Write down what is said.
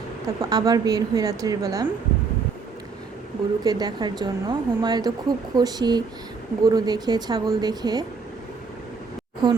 তারপর আবার বের হয়ে রাত্রের বেলা গরুকে দেখার জন্য। হুমায়ুন তো খুব খুশি গরু দেখে, ছাগল দেখে। এখন।